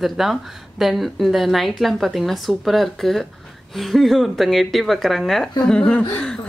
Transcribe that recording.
தான். தென் இந்த night lamp பார்த்தீங்கன்னா சூப்பராக இருக்குது. இங்கே ஒருத்தங்க எட்டி பார்க்குறாங்க.